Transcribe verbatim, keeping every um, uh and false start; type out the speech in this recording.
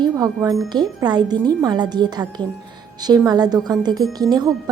ভগবানকে প্রায় দিনই মালা দিয়ে থাকেন, সেই মালা দোকান থেকে কিনে হোক।